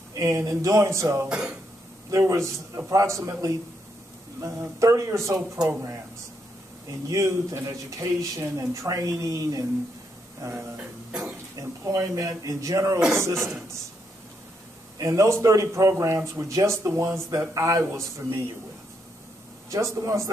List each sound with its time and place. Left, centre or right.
0.1 s a sound: right
0.5 s a man's voice: right
1.3 s speech: centre
2.0 s a man's voice: right
7.1 s a man's voice: right
11.8 s a man's voice: right
15.0 s a man's voice: right
19.7 s a man's voice: right